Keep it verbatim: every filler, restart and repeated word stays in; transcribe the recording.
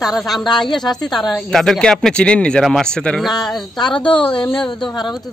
তারা আমরা আইয়া সারছি, তারা গেছে। তাদেরকে আপনি চিনেননি যারা মারছে তারা? না, তারা তো এমনি তো।